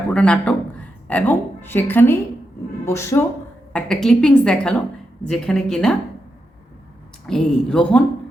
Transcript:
পুরো নাটক। এবং সেখানেই বসেও একটা ক্লিপিংস দেখালো যেখানে কিনা এই রোহন।